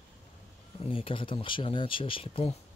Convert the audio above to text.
אני אקח את המכשיר הנייד שיש לי פה.